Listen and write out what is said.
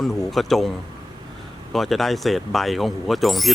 หูกระจง ก็จะได้เศษใบของหูกระจงที่